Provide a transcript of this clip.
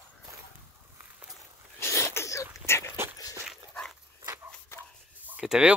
Que te veo.